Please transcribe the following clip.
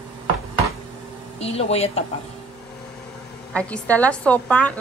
Y lo voy a tapar. Aquí está la sopa.